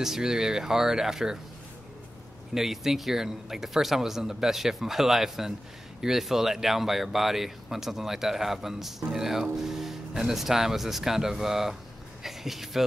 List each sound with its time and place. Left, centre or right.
0.0 s speech: centre
2.5 s speech: centre